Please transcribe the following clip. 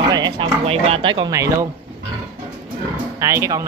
Nó đẻ xong quay qua tới con này luôn. Đây cái con.